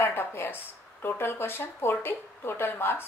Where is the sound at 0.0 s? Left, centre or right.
Left.